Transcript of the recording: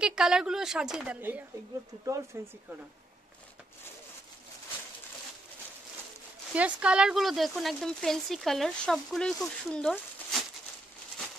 কালারগুলো সাজিয়ে দেন ভাইয়া। এগুলো total fancy colour. Fierce কালারগুলো দেখুন, একদম ফ্যান্সি কালার, সবগুলোই খুব সুন্দর।